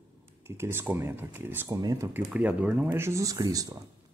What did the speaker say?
O que que eles comentam aqui? Eles comentam que o Criador não é Jesus Cristo. Ó.